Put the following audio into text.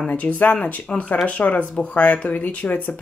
ночь. За ночь он хорошо разбухает, увеличивается.